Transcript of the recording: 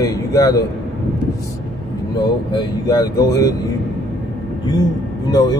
You gotta, you know, hey, you gotta go ahead. You know, it.